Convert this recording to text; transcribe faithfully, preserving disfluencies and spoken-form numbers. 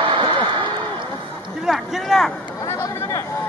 Get it out, get it out!